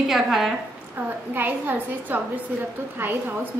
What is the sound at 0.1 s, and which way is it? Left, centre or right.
Speech, centre.